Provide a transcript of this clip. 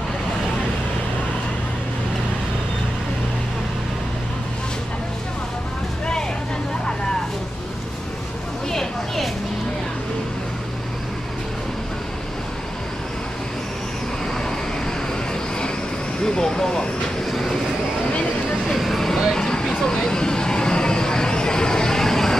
对，好了。谢谢你。有5块吧？来，金币送给你。